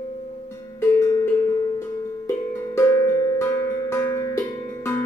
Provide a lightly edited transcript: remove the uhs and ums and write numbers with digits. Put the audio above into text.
(no speech)